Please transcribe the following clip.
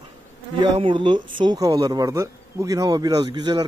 Yağmurlu, soğuk havalar vardı. Bugün hava biraz güzel.